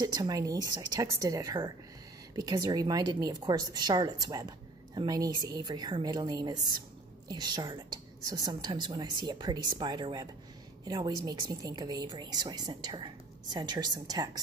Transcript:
It to my niece. I texted it her because it reminded me, of course, of Charlotte's Web. And my niece Avery, her middle name is Charlotte. So sometimes when I see a pretty spider web, it always makes me think of Avery. So I sent her some text.